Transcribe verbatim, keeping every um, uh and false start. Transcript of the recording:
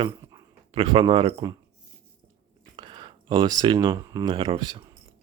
При фонарику, але сильно не грався.